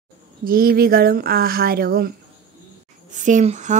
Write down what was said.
ജീവികളും ആഹാരവും. സിംഹം.